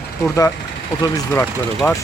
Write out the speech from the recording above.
Burada otobüs durakları var.